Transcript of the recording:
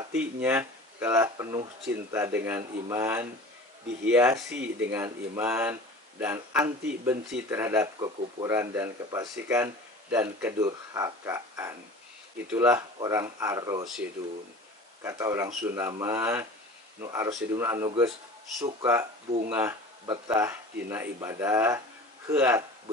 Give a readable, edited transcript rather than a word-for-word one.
Hatinya telah penuh cinta dengan iman, dihiasi dengan iman, dan anti benci terhadap kekufuran dan kefasikan dan kedurhakaan. Itulah orang Ar-Rasyidun. Kata orang Sunda mah, nu Ar-Rasyidun anu geus suka bungah betah dina ibadah, heuat.